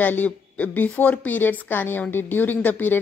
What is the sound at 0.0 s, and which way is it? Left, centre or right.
A woman's voice, left.